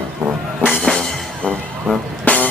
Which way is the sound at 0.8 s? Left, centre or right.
Centre.